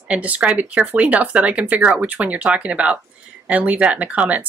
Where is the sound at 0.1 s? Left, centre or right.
Centre.